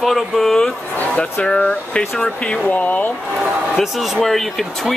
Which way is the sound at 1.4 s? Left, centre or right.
Centre.